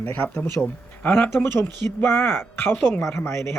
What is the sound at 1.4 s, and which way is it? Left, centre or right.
Speech, left.